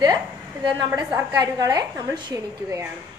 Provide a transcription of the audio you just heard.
ഇത് നമ്മുടെ സർക്കാരുകളെ നമ്മൾ ക്ഷണിക്കുകയാണ്.